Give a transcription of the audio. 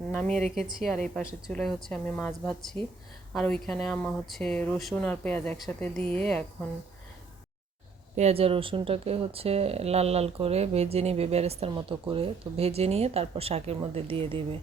নামিয়ে রেখেছি। আর এই পাশের চুলায় হচ্ছে আমি মাছ ভাজছি। আর ওইখানে আম্মা হচ্ছে রসুন আর পেঁয়াজ একসাথে দিয়ে এখন পেঁয়াজ আর রসুনটাকে হচ্ছে লাল লাল করে ভেজে নিবে বেরেস্তার মতো করে। তো ভেজে নিয়ে তারপর শাকের মধ্যে দিয়ে দিবে।